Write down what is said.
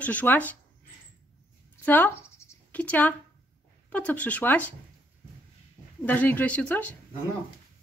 Przyszłaś? Co? Kicia, po co przyszłaś? Dasz jej Grzesiu coś? No, no.